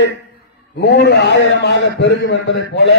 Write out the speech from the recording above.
100 ஆயிரமாக பெருகும் என்பதைப் போல.